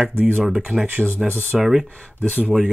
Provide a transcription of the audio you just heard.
These are the connections necessary. This is what you're